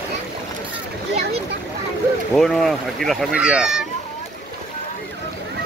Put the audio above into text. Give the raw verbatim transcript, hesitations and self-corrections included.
Bueno, aquí la familia.